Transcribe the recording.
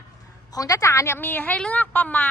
ของจ้าจ๋าเนี่ยมีให้เลือกประมาณ